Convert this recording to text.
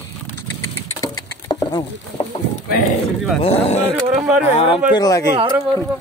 Orang baru, hampir lagi. Orang baru.